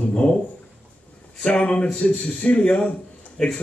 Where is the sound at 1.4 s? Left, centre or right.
Left.